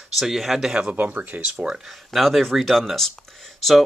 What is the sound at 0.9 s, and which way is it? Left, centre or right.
Speech, right.